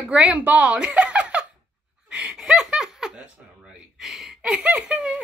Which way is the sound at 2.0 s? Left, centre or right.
Right.